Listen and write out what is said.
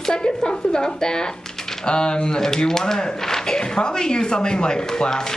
Second thoughts about that. If you want to probably use something like plastic.